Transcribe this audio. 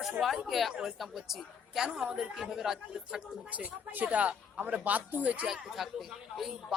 সবাইকে welcome করছি। কেন আমাদেরকে এইভাবে রাজপথে থাকতে হচ্ছে, সেটা আমরা বাধ্য হয়েছি আজকে থাকতে। এই।